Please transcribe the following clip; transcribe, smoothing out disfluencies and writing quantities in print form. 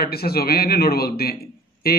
Vertices हो गए, इन्हें नोड बोलते हैं।